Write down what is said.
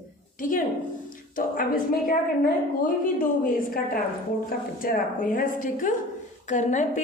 ठीक है, तो अब इसमें क्या करना है, कोई भी दो वेज का ट्रांसपोर्ट का पिक्चर आपको यहाँ स्टिक करना है।